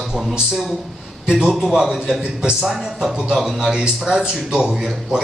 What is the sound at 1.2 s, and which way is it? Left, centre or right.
A man's voice, centre.